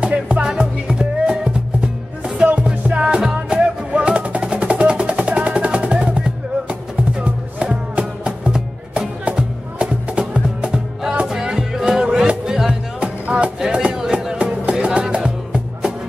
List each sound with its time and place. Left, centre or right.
0.0 s music: right
11.2 s music: centre
13.0 s music: right